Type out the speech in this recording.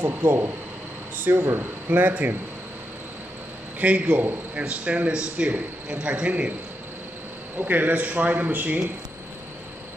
For gold, silver, platinum, K-gold, and stainless steel, and titanium. Okay, let's try the machine.